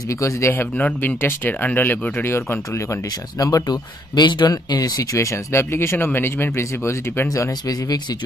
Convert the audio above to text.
Because they have not been tested under laboratory or controlled conditions. Number two, based on situations. The application of management principles depends on a specific situation.